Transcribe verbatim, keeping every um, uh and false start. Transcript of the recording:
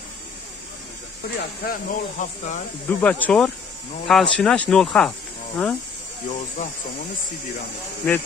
Ду ба чор, толщинаш нол ҳафт. Ёздаҳ сомони си дирам.